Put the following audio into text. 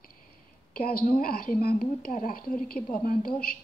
که از نوع اهریمن بود، در رفتاری که با من داشت.